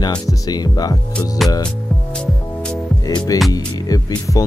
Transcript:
Nice to see him back because it'd be fun.